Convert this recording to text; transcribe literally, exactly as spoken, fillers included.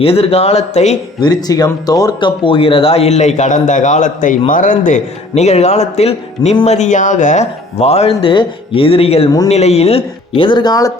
எதிர்காலத்தை விருச்சிகம் தோற்கப் போகிறதா, இல்லை கடந்த காலத்தை மறந்து நிகழ்காலத்தில் நிம்மதியாக வாழ்ந்து எதிரிகள் முன்னிலையில் எதிர்காலத்தை.